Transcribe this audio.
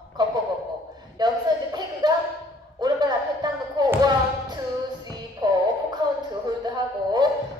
걷고 걷고. 여기서 이제 태그가 오른발 앞에 딱 놓고 1, 2, 3, 4, 4 카운트 hold하고.